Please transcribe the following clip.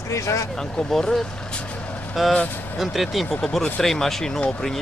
Grijă! Am coborât. Între timp au coborât 3 mașini, nu au oprit.